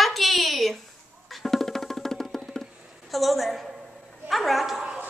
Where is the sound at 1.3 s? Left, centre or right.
Centre.